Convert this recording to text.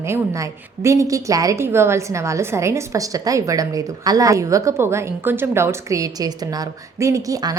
ఉన్నాయి. దీనికి క్లారిటీ ఇవ్వవలసిన వాళ్ళు సరైన స్పష్టత ఇవ్వడం లేదు. అలా ఇవ్వకపోగా ఇంకొంచెం డౌట్స్ క్రియేట్ చేస్తున్నారు. దీనికి.